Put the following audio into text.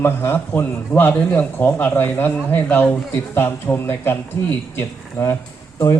มหาพลว่าด้วยเรื่องของอะไรนั้นให้เราติดตามชมในกันที่ 7 นะ โดย